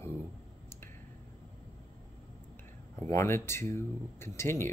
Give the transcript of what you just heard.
I wanted to continue.